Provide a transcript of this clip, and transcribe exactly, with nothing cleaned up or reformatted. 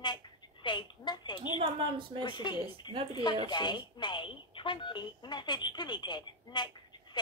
Next saved message. All my mum's messages, nobody else's. Saturday, May twenty. Message deleted. Next.